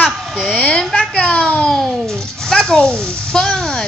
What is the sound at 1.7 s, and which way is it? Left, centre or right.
A child's voice, centre.